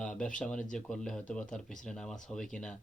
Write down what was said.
ব্যবসা বাণিজ্য করলে হয়তোবা তার পিছনে নামাজ হবে কিনা।